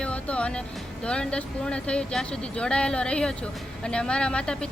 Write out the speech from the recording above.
હતો અને ધોરણ 10 પૂર્ણ થયું ત્યાં સુધી જોડાયેલો રહ્યો છું અને મારા માતા પિતા.